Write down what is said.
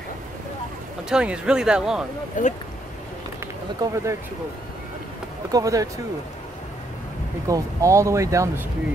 I'm telling you, it's really that long. And look over there too. Look over there too. It goes all the way down the street.